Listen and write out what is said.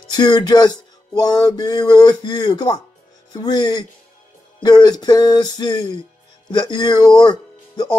Two, just wanna be with you. Come on. Three, girl, it's plain to see that you're the